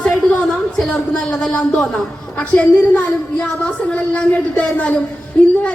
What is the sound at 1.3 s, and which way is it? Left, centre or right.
A woman's voice, centre.